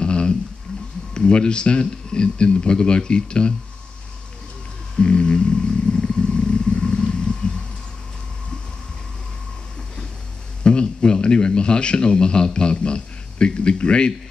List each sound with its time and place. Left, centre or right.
0.0 s a sound: left
1.1 s speech: left
4.9 s roaring cats: left
10.6 s speech: left